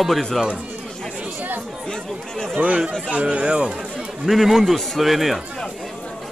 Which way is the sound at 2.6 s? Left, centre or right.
Right.